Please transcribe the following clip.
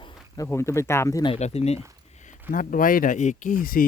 แล้วผมจะไปตามที่ไหนแล้วทีนี้ นัดไว้นะเอกกี้ซี